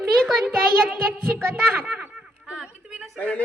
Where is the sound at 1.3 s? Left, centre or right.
Right.